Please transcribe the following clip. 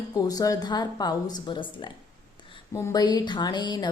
कोसळधार पाऊस बरसलाय. मुंबई, ठाणे,